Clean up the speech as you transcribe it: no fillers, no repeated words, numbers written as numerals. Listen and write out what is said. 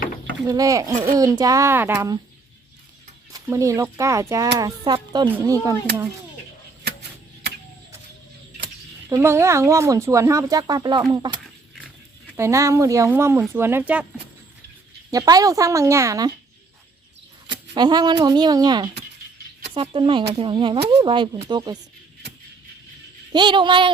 มื้อแรก มื้ออื่นจ้า ดำ มื้อนี้ลกกล้าจ้า สับต้นนี่ก่อนพี่น้อง ไปเบิ่งว่างัวหมุนสวนเฮาไปจัก ไป ไปเลาะมึงไป ไปหน้ามื้อเดียวงัวหมุนสวนนะจัก อย่าไปลูกทางบางหญ้านะ ไปทางมันบ่มีบางหญ้า สับต้นไม้ก่อนพี่น้อง ใหญ่ไวไว ฝนตกเลย พี่ลูกมาทาง